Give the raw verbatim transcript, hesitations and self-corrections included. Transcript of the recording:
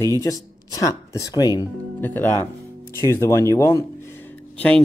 You just tap the screen. Look at that. Choose the one you want. Change.